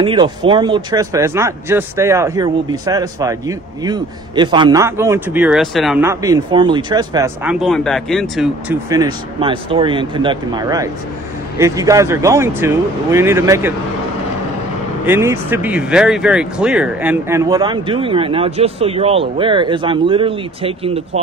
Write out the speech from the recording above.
Need a formal trespass. It's not just stay out here, we'll be satisfied. If I'm not going to be arrested, I'm not being formally trespassed, I'm going back in to finish my story and conducting my rights. If you guys are going to, we need to make it, it needs to be very, very clear. And what I'm doing right now, just so you're all aware, is I'm literally taking the